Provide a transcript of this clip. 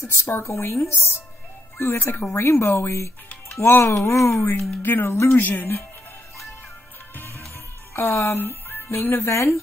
Sparklewings. Ooh, that's like a rainbowy. Whoa, ooh, an illusion. Main event.